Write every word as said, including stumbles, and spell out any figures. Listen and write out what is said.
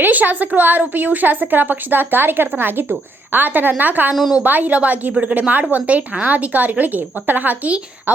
ಶಾಸಕರು ಆರೋಪಿಯು ಶಾಸಕರ ಪಕ್ಷದ ಕಾರ್ಯಕರ್ತನಾಗಿದ್ದು, ಆತನನ್ನ ಕಾನೂನು ಬಾಹಿರವಾಗಿ ಬಿಡುಗಡೆ ಮಾಡುವಂತೆ ಠಾಣಾಧಿಕಾರಿಗಳಿಗೆ ಒತ್ತಡ ಹಾಕಿ.